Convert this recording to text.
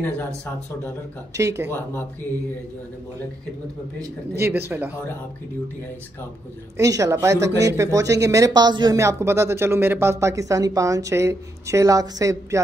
$3,700 का, ठीक है, वो हम आपकी जो है ना मौला की खिदमत में पेश करते हैं। जी बिस्मिल्लाह। और आपकी ड्यूटी है इस काम को जनाब इंशाल्लाह पाए तकमील पे पहुंचेंगे। मेरे पास जो है, मैं आपको बताता चलूँ, मेरे पास पाकिस्तानी 5-6 लाख से।